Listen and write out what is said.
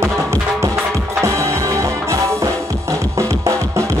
(no speech)